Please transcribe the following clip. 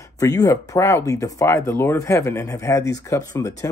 For you have proudly defied the Lord of heaven and have had these cups from the temple.